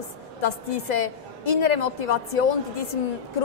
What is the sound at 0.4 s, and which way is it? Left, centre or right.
A woman's voice, left.